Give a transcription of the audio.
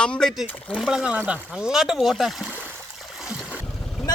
Complete കുമ്പളങ്ങളാണ്ടാ, അങ്ങോട്ട് പോട്ടെ.